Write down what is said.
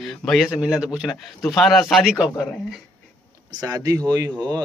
भैया से मिलना तो पूछना, तूफान राज शादी कब कर रहे हैं? शादी होई हो।